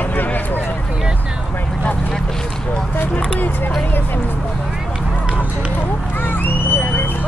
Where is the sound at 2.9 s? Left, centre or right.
Left.